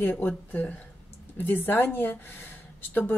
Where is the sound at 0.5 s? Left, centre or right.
Centre.